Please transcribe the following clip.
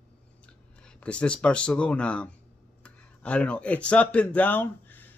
Because this Barcelona, I don't know, it's up and down.